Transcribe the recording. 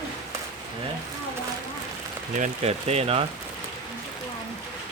นะ นี่วันเกิดเต้เนาะ ทุกวัน